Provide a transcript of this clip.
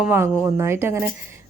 വാങ്ങും. ഒന്നായിട്ട് അങ്ങനെ.